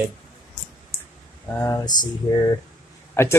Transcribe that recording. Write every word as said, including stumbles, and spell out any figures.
Uh, let's see here. I took